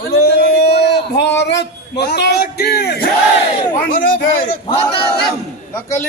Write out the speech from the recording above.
Bharat Mata key. ನಕಲಿ.